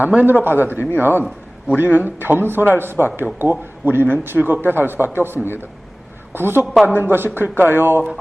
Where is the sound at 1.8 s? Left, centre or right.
Right.